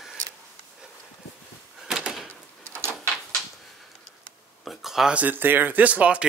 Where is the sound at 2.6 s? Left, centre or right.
Right.